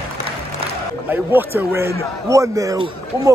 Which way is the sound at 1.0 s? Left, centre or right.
Centre.